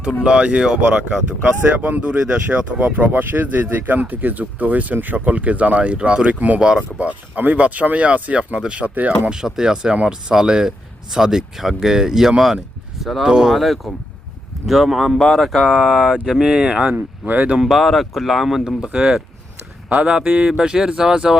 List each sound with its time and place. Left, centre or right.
0.2 s speech: centre
1.8 s speech: right
2.0 s speech: right
7.3 s speech: right
9.3 s speech: centre
13.2 s speech: centre
13.6 s speech: centre
16.5 s speech: centre
16.9 s speech: right
17.7 s speech: centre
18.9 s speech: right